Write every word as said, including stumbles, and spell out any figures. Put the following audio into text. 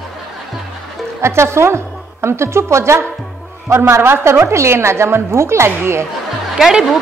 अच्छा सुन, हम तो चुप हो जा और मार वास्ते रोटी लेना जा, मन भूख लगी है। केड़ी भूख?